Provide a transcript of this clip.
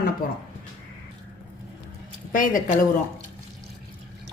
பண்ண போகிறோம். இப்போ இதை கழுவுறோம்.